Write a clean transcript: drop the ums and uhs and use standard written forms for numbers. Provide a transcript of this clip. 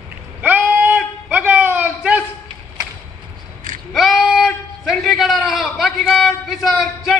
Guard बगल chest guard Sentry खड़ा रहा, बाकी गार्ड विसर्जन।